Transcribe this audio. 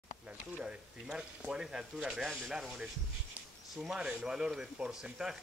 La altura, de estimar cuál es la altura real del árbol, es sumar el valor de porcentaje.